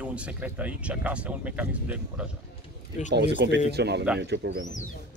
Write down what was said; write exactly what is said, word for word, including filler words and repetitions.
Un secret aici, că asta e un mecanism de încurajare. Deci pauză competițională, da. Nu e nicio problemă.